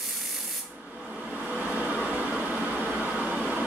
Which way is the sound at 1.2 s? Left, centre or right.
Centre.